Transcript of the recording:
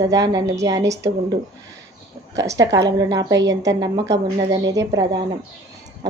సదా నన్ను ధ్యానిస్తూ ఉండు. కష్టకాలంలో నాపై ఎంత నమ్మకం ఉన్నదనేదే ప్రధానం.